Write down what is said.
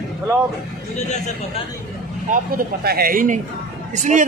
Vlog? मुझे जैसे पता नहीं है। आपको तो पता है ही नहीं, इसलिए।